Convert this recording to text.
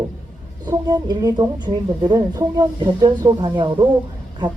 송현 1, 2동 주민분들은 송현 변전소 방향으로 각